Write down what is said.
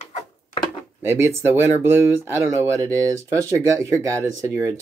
Maybe it's the winter blues. I don't know what it is. Trust your gut, your guidance, and your intuition.